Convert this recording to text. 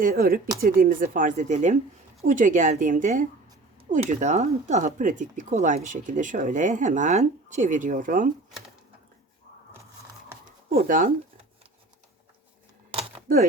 Örüp bitirdiğimizi farz edelim. Uca geldiğimde ucu da daha pratik bir kolay bir şekilde şöyle hemen çeviriyorum. Buradan böyle.